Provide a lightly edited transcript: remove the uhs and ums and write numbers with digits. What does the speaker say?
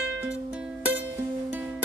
(no speech)